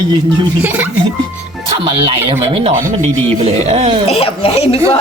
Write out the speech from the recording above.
ยืนอยู่ ทำอะไรทำไมไม่นอนให้มันดีๆไปเลยเออ แอบไงนึกว่า